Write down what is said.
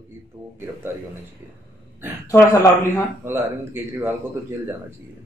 की तो गिरफ्तारी होनी चाहिए। थोड़ा सा लाउडली। हाँ, मतलब अरविंद केजरीवाल को तो जेल जाना चाहिए।